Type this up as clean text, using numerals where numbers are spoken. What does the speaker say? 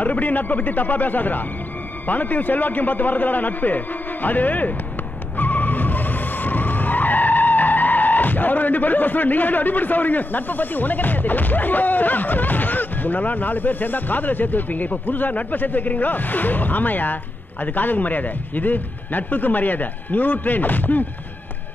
மறுபடியும் நட்பை பத்தி தப்பா பேசாதடா. பணத்தையும் செல்வாக்கையும் பார்த்து வர்றதுலடா நட்பு. அது யாரும் ரெண்டு பேரும் நீங்க அடிபடி சாவறீங்க. நட்பை பத்தி உனக்கு என்ன தெரியும்? முன்னெல்லாம் 4 பேர் சேர்ந்தா காதல சேர்த்து வைப்பீங்க, இப்ப புதுசா நட்பை சேர்த்து வைக்கிறீங்களோ? ஆமாயா, அது காதலுக்கு மரியாதை, இது நட்புக்கு மரியாதை. New trend.